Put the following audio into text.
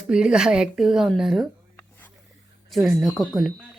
స్పీడ్గా యాక్టివ్గా ఉన్నారు. చూడండి ఒక్కొక్కరు.